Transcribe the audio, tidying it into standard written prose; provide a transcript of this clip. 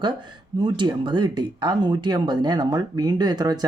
150 കിട്ടി. ആ 150-നെ നമ്മൾ വീണ്ടും എത്ര വെച്ചാണ്?